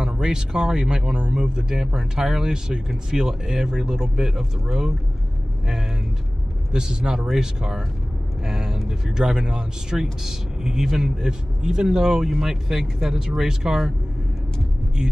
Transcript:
On a race car, you might want to remove the damper entirely so you can feel every little bit of the road. And this is not a race car. And if you're driving it on streets, even though you might think that it's a race car, you